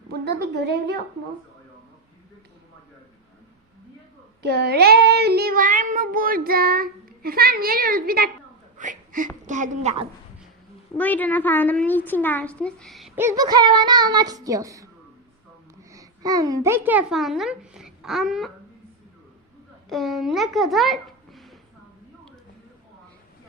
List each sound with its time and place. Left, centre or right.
0.1 s a woman's voice: right
4.4 s child singing: right
8.8 s speech: right
10.9 s a child's voice: centre
15.9 s a child's voice: centre
19.9 s a child's voice: centre